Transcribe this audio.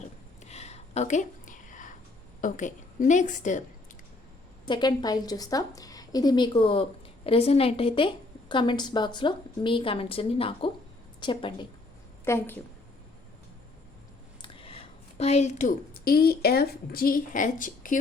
Okay, next second pile చూస్తాం. ఇది మీకు రెజనేట్ అయితే కమెంట్స్ బాక్స్లో మీ కమెంట్స్ని నాకు చెప్పండి. Thank you. Pile 2, E F G H Q.